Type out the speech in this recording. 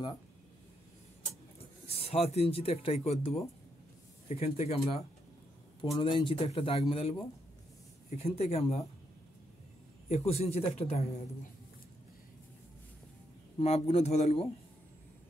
7 ইঞ্চিতে একটাই করে দেবো। এখান থেকে আমরা 15 ইঞ্চিতে একটা দাগ মেরে নেবো। এখান থেকে আমরা 21 ইঞ্চিতে একটা দাগ মেরে দেবো। মাপগুলো ধরে নেবো।